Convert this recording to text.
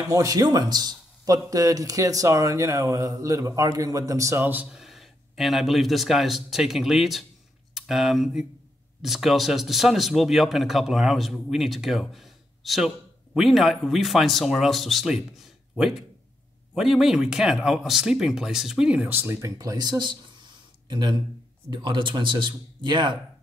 More humans. But the kids are, you know, a little bit arguing with themselves. And I believe this guy is taking lead. This girl says, the sun will be up in a couple of hours. We need to go. So we find somewhere else to sleep. Wait, what do you mean we can't? Our sleeping places. We need our sleeping places. And then the other twin says, yeah,